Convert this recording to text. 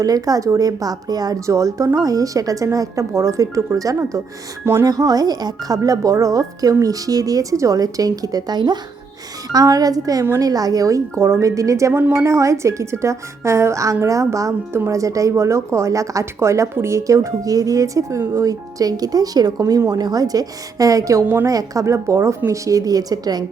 জলের কাজ, ওরে বাপরে! আর জল তো নয়, সেটা যেন একটা বরফের টুকরো, জানো তো, মনে হয় এক খাবলা বরফ কেউ মিশিয়ে দিয়েছে জলের ট্যাঙ্কিতে, তাই না? আমার কাছে তো এমনই লাগে। ওই গরমের দিনে যেমন মনে হয় যে কিছুটা আংরা বা তোমরা যেটাই বলো কয়লা, কাঠ কয়লা পুড়িয়ে কেউ ঢুকিয়ে দিয়েছে ওই ট্যাঙ্কিতে, সেরকমই মনে হয় যে কেউ মনে হয় এক খাবলা বরফ মিশিয়ে দিয়েছে ট্যাঙ্কি।